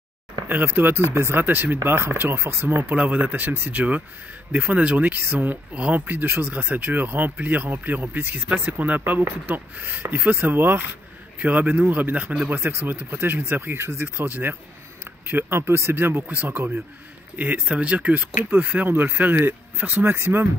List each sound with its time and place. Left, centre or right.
0.5 s speech: right
1.4 s speech: right
1.8 s speech: right
2.9 s speech: right
12.5 s speech: right
13.4 s speech: right
14.0 s speech: right
17.6 s speech: centre; by 20.4 s right